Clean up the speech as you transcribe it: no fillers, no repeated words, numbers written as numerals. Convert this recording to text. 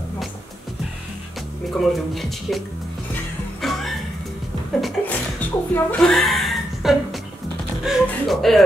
Non, ça. Mais comment je vais vous critiquer? Je confirme. Non,